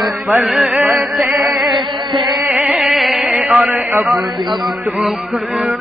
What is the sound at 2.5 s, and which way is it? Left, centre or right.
Music, centre.